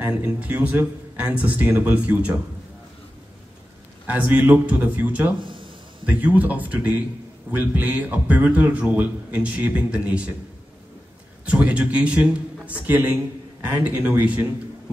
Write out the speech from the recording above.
An inclusive and sustainable future. As we look to the future, the youth of today will play a pivotal role in shaping the nation. Through education, skilling, and innovation,